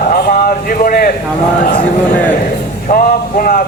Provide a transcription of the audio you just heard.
আমার জীবনের আমার জীবনের সব গুনাহ।